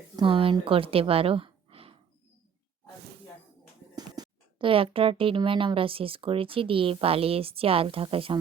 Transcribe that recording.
Comment করতে পারো। তো একটা ট্রিটমেন্ট আমরা শেষ করেছি, দিয়ে পালিয়ে এসেছি, আর থাকা।